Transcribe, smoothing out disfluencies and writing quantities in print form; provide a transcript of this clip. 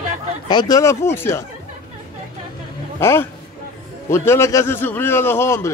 ¿A usted la fucsia? ¿Ah? Usted es la que hace sufrir a los hombres.